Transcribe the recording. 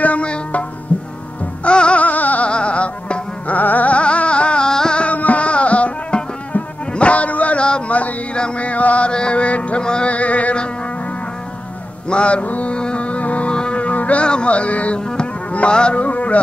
में मारुड़ा मलीर में वारे वेठ मवेर मारूड़ा मले मारूड़ा।